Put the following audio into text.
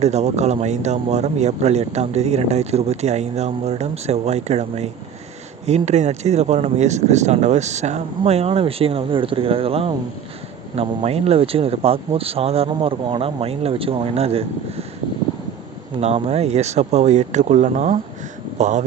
தவக்காலம் 5ஆம் வாரம், ஏப்ரல் 8ஆம் தேதி 2025ஆம் வருடம் செவ்வாய்க்கிழமை. இன்றைய நற்செய்தியில் பாருங்க, நம்ம இயேசு கிறிஸ்து ஆண்டவர் செம்மையான விஷயங்களை வந்து எடுத்துருக்கிறார். இதெல்லாம் நம்ம மைண்டில் வச்சுக்கணும். இதை பார்க்கும்போது சாதாரணமாக இருக்கும், ஆனால் மைண்டில் வச்சுக்கோங்க. என்னது, நாம் ஏசப்பாவை ஏற்றுக்கொள்ளனா பாவி.